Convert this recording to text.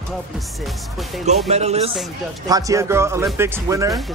Gold medalist. Pattaya Girl Olympics winner.